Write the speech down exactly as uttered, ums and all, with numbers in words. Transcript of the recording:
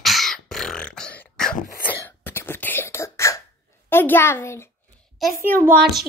And Gavin, if you're watching.